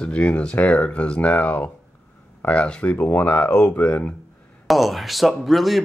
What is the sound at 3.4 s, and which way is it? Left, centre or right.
Speech, left.